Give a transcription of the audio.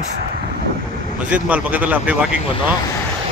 மஸ்ஜித் mall பக்கத்தில் அப்படியே walking வந்தோம்.